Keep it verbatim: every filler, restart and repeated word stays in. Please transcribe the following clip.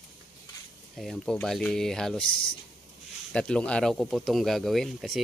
Ayan po, bali halos tatlong araw ko po itong gagawin kasi.